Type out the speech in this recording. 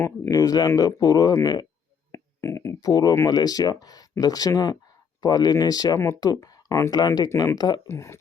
New Zealand, ಪೂರ್ವ Malaysia, ದಕ್ಷಿಣ ಪಾಲಿನೇಷ್ಯಾ ಮತ್ತು ಅಟ್ಲಾಂಟಿಕ್ನಂಥ.